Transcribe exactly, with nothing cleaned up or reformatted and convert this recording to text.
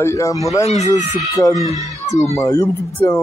I am Rangers, subscribe to my YouTube channel.